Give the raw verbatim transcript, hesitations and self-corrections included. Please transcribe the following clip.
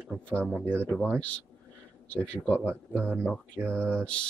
Confirm on the other device. So if you've got like uh, Nokia.